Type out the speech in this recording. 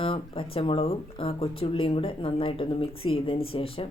ആ പച്ചമുളകും ആ കൊച്ചുള്ളിയും കൂടെ നന്നായിട്ടൊന്ന് മിക്സ് ചെയ്തതിന് ശേഷം.